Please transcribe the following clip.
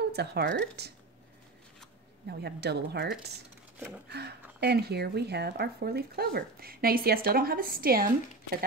It's a heart. Now we have double hearts. And here we have our four-leaf clover. Now you see I still don't have a stem, but